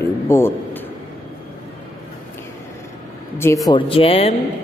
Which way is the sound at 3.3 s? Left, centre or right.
Centre.